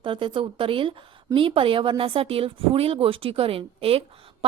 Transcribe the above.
तर त्याचं उत्तर येईल, मी पर्यावरणासाठी पुढील गोष्टी करेन. 1.